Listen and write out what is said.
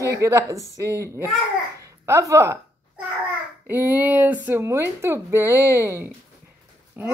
Que gracinha. Vovó. Isso, muito bem.